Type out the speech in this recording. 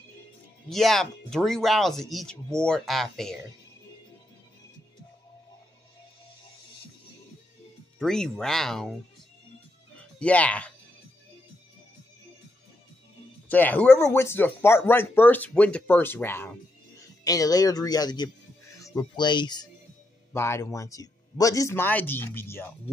Yeah, 3 rounds of each ward affair. 3 rounds. Yeah. So yeah, whoever wins the fart run first wins the first round. And the later 3 have to get replaced by the 1-2. But this is my D video.